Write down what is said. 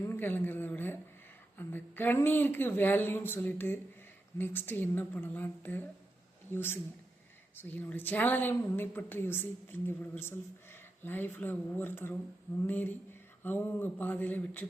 கலங்கிறத விட அந்த கண்ணீருக்கு வேல்யூன்னு சொல்லிட்டு நெக்ஸ்ட்டு என்ன பண்ணலான்ட்டு யோசிங்க. ஸோ என்னோடய சேனலையும் உன்னை பற்றி யோசி, think about your self. லைஃப்பில் ஒவ்வொருத்தரும் முன்னேறி அவங்கவுங்க பாதையில் வெற்றி.